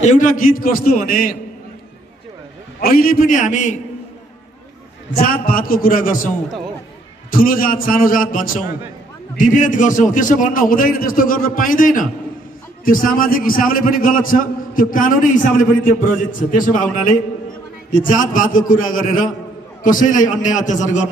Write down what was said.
एउटा गीत कस्तो भने अहिले पनि हामी जातभातको कुरा गर्छौँ, ठुलो जात सानो जात भन्छौँ, विभेद गर्छौँ। त्यसो भन्न हुँदैन, त्यस्तो गर्न पाइँदैन। त्यो सामाजिक हिसाबले पनि गलत छ, त्यो कानुनी हिसाबले पनि त्यो वर्जित छ। त्यसो भए हुनाले यो जातभातको कुरा गरेर कसैलाई अन्याय अत्याचार गर्न।